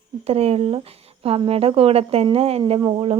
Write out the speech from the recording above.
ഇത്രയേ ഉള്ളൂ. അപ്പം അമ്മയുടെ കൂടെ തന്നെ എന്റെ മോളും.